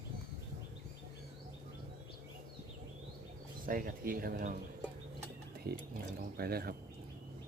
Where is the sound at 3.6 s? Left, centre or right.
Right.